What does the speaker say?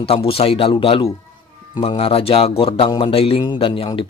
Tambusai Dalu-Dalu, Mangaraja Gordang Mandailing, dan yang di